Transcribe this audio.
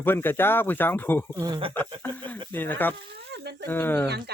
เพิ่นกระจ้าผู้ช้างผู้ นี่นะครับ แม่นเพิ่นกินอิหยัง